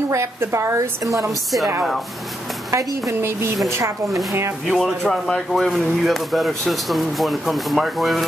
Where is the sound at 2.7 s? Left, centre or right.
Right.